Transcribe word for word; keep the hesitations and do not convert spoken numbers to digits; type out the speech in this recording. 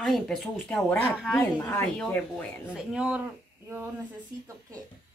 Ay, empezó usted a orar. Ajá, le dije yo, Ay, qué bueno. Señor, yo necesito que